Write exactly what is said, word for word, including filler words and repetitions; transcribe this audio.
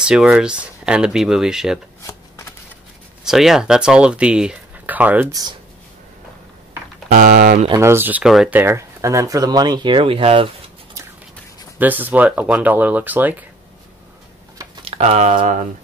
Sewers, and the Bee Movie Ship. So yeah, that's all of the cards. Um, and those just go right there. And then for the money here, we have, this is what a one dollar looks like. Um,